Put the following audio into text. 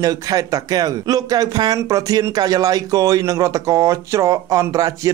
នៅខេត្តតាកែវ។ លោកកែវផាន ប្រធានការិយាល័យគយនិងរដ្ឋាករច្រកអន្តរជាតិ។